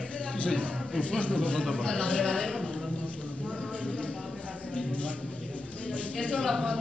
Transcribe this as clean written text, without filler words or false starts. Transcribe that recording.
Sí, senyor. Els flors no fa falta parlar. L'abrevadero no. Esto la.